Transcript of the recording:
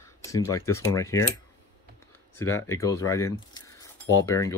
Seems like this one right here. See that? It goes right in. Ball bearing goes.